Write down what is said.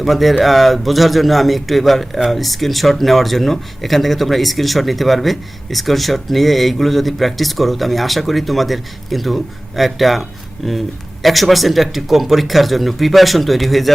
তোমাদের বোঝার জন্য আমি একটু এবার স্ক্রিনশট নেওয়ার জন্য এখান থেকে তোমরা স্ক্রিনশট নিতে পারবে। স্ক্রিনশট নিয়ে এইগুলো যদি প্র্যাকটিস করো, তো আমি আশা করি তোমাদের কিন্তু একটা 100% একটি কম পরীক্ষার জন্য প্রিপারেশন তৈরি হয়ে যাবে।